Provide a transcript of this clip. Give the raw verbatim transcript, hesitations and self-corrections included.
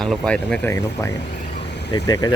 างรถไฟแต่ไม่เคยเห็นรถไฟ เด็กๆก็จะ